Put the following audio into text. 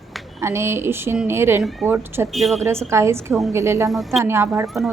आणि इशिनने रेनकोट, छत्री वगैरे असं काहीच घेऊन गेलेला नव्हता आणि आभाळ पण.